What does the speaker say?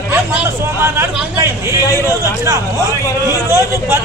మొన్న సోమవారం నాడు బుక్ అయింది. ఈ రోజు వచ్చినాము. ఈ రోజు.